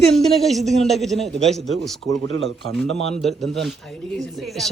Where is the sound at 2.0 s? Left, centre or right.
Centre.